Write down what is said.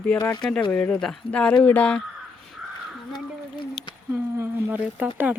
ബീറാക്കന്റെ വീട് ഇതാ. ഇതാരെ വീടാ? മറിയത്താത്ത.